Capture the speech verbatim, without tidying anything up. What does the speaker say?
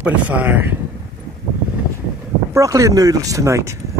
Open fire. Broccoli and noodles tonight.